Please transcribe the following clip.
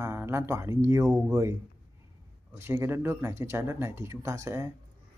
Lan tỏa đến nhiều người ở trên cái đất nước này, trên trái đất này thì chúng ta sẽ.